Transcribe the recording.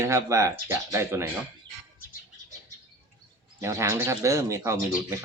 นะครับว่าจะได้ตัวไหนเนาะ แนวทางนะครับเด้อมีเข้ามีหลุดไม่